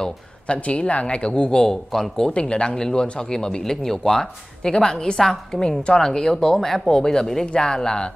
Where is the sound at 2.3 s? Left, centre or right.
Left.